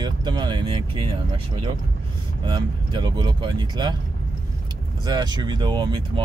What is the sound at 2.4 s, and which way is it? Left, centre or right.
Speech, centre.